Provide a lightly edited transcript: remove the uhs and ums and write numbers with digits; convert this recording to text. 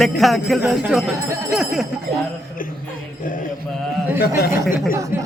ಲೆಕ್ಕ ಹಾಕಿಲ್ದಷ್ಟು. ಯಾರ ಹತ್ರ ಬುದ್ಧಿ ಹೇಳ್ತೀಯಪ್ಪ?